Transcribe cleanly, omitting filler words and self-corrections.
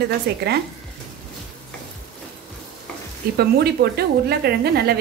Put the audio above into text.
தான் சேர்க்குறேன். இப்போ மூடி போட்டு உருளைக்கிழங்கு நல்லா